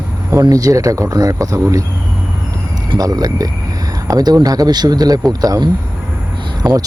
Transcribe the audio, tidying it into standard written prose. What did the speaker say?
আমার নিজের একটা ঘটনার কথা বলি, ভালো লাগবে। আমি তখন ঢাকা বিশ্ববিদ্যালয়ে পড়তাম। আমার